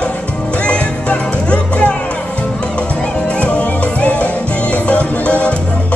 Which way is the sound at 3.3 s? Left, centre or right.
Left.